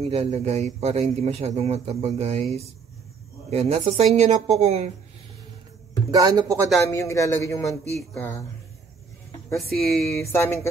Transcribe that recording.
Ilalagay para hindi masyadong mataba, guys. Yan, nasa sa inyo na po kung gaano po kadami yung ilalagay yung mantika. Kasi sa amin.